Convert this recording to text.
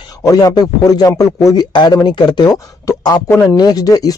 और यहाँ पे फॉर एग्जांपल कोई भी एड मनी करते हो तो आपको ना नेक्स्ट डे इस